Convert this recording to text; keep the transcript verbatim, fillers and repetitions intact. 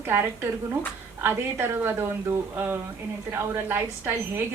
ಕ್ಯಾರೆಕ್ಟರ್ಗೂ ಅದೇ ಥರವಾದ ಒಂದು ಏನು ಹೇಳ್ತಾರೆ, ಅವರ ಲೈಫ್ ಸ್ಟೈಲ್ ಹೇಗೆ.